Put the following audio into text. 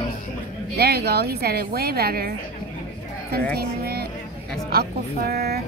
There you go. He said it way better. Containment. Aquifer.